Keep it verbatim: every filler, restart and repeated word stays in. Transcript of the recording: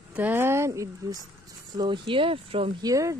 Then it will flow here, from here.